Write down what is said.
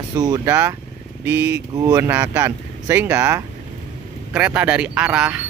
Sudah digunakan, sehingga kereta dari arah